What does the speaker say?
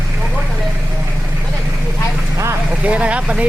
โอเคนะครับวันนี้